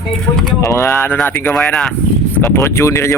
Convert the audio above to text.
Ang mga ano natin kabayan ah. Ka-Fortuner.